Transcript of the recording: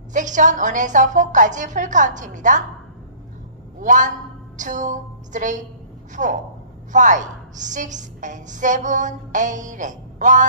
섹션 1에서 4까지 full count입니다. 1, 2, 3, 4, 5, 6 and 7, 8 and 1.